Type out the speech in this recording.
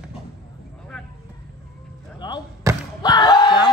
Chấm.